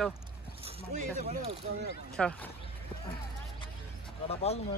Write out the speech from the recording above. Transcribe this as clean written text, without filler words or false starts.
चलो।